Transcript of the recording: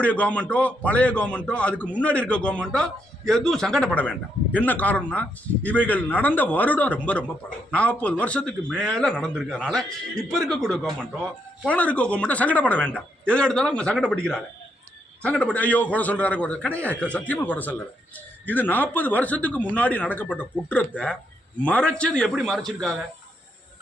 கவர்மெண்ட்டோ பழைய கவர்மெண்ட்டோ அதுக்கு முன்னாடி இருக்க கவர்மெண்ட்டோ எதுவும் சங்கடப்பட வேண்டாம். என்ன காரணம்னா, இவைகள் நடந்த வருடம் ரொம்ப ரொம்ப பழம், 40 வருஷத்துக்கு மேலே நடந்திருக்கிறதுனால இப்போ இருக்கக்கூடிய கவர்மெண்ட்டோ போன இருக்க கவர்மெண்ட்டோ சங்கடப்பட வேண்டாம். எதை எடுத்தாலும் அவங்க சங்கடப்படிக்கிறாங்க. சங்கடப்பட்டு ஐயோ குறை சொல்கிறாரு, குறை கிடையாது, சத்தியமாக குறை சொல்லலை. இது 40 வருஷத்துக்கு முன்னாடி நடக்கப்பட்ட குற்றத்தை மறைச்சது எப்படி மறைச்சிருக்காங்க?